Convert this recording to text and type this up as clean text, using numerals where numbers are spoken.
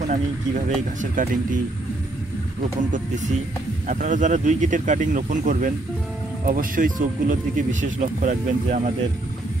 আমি কিভাবে এই ঘাসের কাটিংটি রোপণ করতেছি। আপনারা যারা 2 গিটের কাটিং রোপণ করবেন অবশ্যই চোখগুলোর দিকে বিশেষ লক্ষ্য রাখবেন যে আমাদের